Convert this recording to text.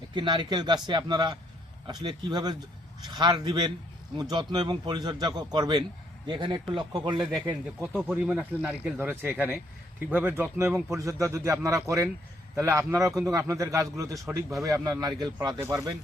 একটি নারকেল গাছে আপনারা আসলে কিভাবে সার দিবেন এবং যত্ন এবং পরিচর্যা করবেন, যে এখানে একটু লক্ষ্য করলে দেখেন যে কত পরিমাণ আসলে নারকেল ধরেছে এখানে। ঠিকভাবে যত্ন এবং পরিচর্যা যদি আপনারা করেন তাহলে আপনারাও কিন্তু আপনাদের গাছগুলোতে সঠিকভাবে আপনার নারকেল ফলাতে পারবেন।